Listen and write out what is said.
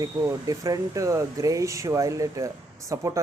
మీకు different greyish violet సపోటా.